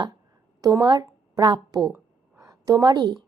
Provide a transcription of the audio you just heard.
তোমার প্রাপ্য, তোমারই।